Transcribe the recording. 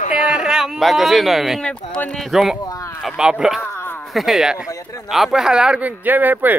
Ramón, Va que sí, Noemí. Me pone... ¿Cómo? Ah, pues al largo, llévese pues.